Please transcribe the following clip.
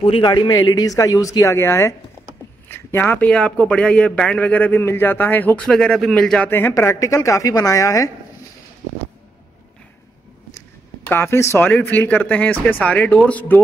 पूरी गाड़ी में LEDs का यूज़ किया गया है। यहाँ पे आपको बढ़िया ये बैंड वगैरह भी मिल जाता है, हुक्स वगैरह भी मिल जाते हैं। प्रैक्टिकल काफ़ी बनाया है, काफ़ी सॉलिड फील करते हैं इसके सारे डोर्स।